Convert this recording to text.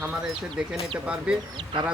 খামারে এসে দেখে নিতে পারবে। তারা।